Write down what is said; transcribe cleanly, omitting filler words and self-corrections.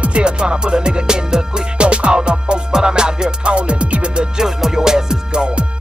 Tell trying to put a nigga in the clique. Don't call them folks, but I'm out here coning. Even the judge know your ass is going.